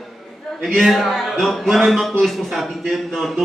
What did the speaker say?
Ebyen, donk mwen menm m ap pran responsablite m nan non.